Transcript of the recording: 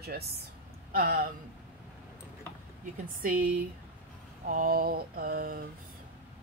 Gorgeous. You can see all of